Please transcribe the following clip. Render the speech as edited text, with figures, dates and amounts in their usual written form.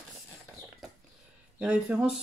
Les références